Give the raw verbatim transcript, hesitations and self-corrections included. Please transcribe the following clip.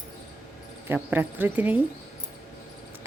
ఇక ప్రకృతిని.